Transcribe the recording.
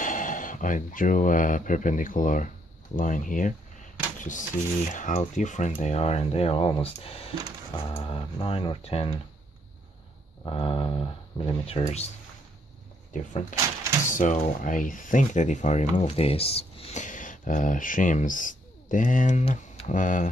I drew a perpendicular line here to see how different they are, and they are almost 9 or 10 millimeters different. So I think that if I remove this shims, then